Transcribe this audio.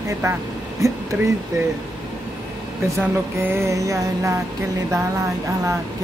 Está triste, pensando que ella es la que le da like a la que.